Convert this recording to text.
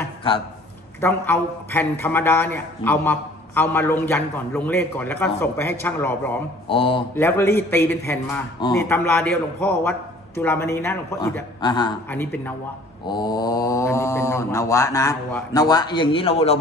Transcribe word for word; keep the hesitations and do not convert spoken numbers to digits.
ครับ ต้องเอาแผ่นธรรมดาเนี่ยเอามาเอามาลงยันก่อนลงเลขก่อนแล้วก็ส่งไปให้ช่างหล่อหลอม อ๋อ แล้วก็รีดตีเป็นแผ่นมา อ๋อ นี่ตำราเดียวหลวงพ่อวัดจุฬามณีนะหลวงพ่ออิฐอ่ะ อ่าฮะ อันนี้เป็นนวะ โอ้ อันนี้เป็นนวะ นวะนะ นวะ นวะอย่างนี้เราเรา